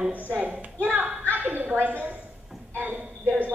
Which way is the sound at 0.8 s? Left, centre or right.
Right.